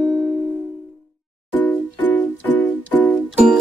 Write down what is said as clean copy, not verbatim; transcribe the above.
(no speech)